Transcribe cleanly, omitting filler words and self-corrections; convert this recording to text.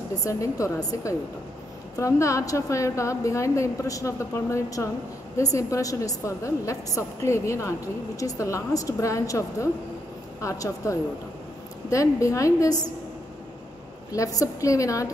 Descending thoracic aorta. From the arch of aorta, behind the impression of the pulmonary trunk, this impression is for the left subclavian artery, which is the last branch of the arch of the aorta. Then behind this left subclavian artery,